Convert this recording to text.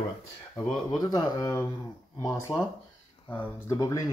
Вот это масло с добавлением.